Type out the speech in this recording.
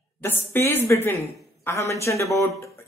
The space between, I have mentioned about